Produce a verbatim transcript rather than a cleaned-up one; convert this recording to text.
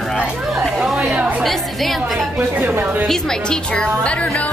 This is Anthony. He's my teacher, better known.